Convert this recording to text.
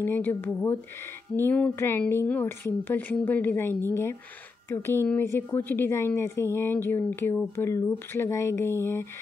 है जो बहुत न्यू ट्रेंडिंग और simple simple designing है, क्योंकि इनमें से कुछ डिज़ाइन ऐसे हैं जो उनके ऊपर लूप्स लगाए गए हैं।